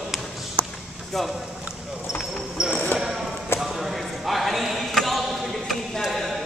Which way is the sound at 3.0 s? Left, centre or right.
Centre.